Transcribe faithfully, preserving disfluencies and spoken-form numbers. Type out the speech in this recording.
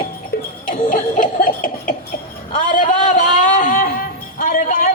अरे बाबा, अरे काय?